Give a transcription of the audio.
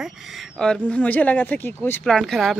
और मुझे लगा था कि कुछ प्लांट ख़राब।